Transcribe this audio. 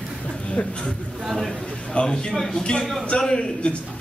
네. 아, 웃긴 짤을 이제.